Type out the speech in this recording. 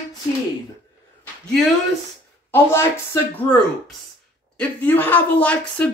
19. Use Alexa groups. If you have Alexa